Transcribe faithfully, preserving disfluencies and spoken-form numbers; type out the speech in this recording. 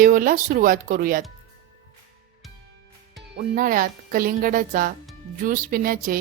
व्हिडिओला सुरुवात करूयात. उन्हाळ्यात कलिंगडाचा ज्यूस पिण्याचे.